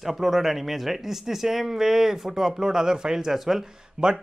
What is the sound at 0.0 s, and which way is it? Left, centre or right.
Speech, centre.